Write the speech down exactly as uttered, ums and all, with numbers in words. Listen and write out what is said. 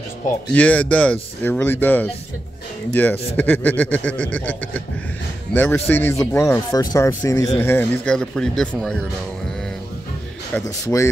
Just pops. Yeah, it does. It really does. Yes. Yeah, it really, it really pops. Never seen these LeBron. First time seeing these in hand. These guys are pretty different right here, though, man. Got the suede.